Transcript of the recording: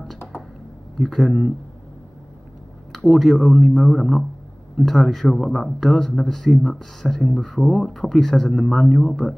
You can audio only mode. I'm not entirely sure what that does. I've never seen that setting before. It probably says in the manual, but